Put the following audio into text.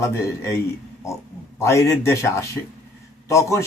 এই বাইরের দেশে আসে, তখন।